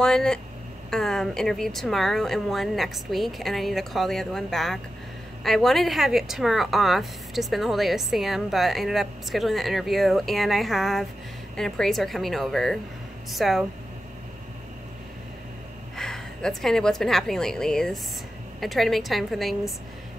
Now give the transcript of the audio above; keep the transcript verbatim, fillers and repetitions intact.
One um, interview tomorrow and one next week, and I need to call the other one back. I wanted to have it tomorrow off to spend the whole day with Sam, but I ended up scheduling that interview, and I have an appraiser coming over. So that's kind of what's been happening lately, is I try to make time for things.